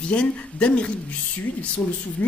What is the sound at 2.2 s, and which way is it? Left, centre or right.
Speech, left.